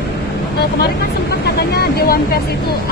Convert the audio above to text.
Kemarin kan sempat katanya Dewan Pers itu.